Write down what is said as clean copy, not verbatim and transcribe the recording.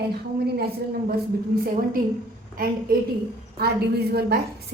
How many natural numbers between 17 and 80 are divisible by?